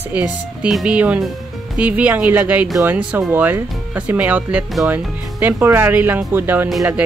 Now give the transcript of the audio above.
Is TV, yung TV ang ilagay doon sa wall kasi may outlet doon. Temporary lang po daw nilagay.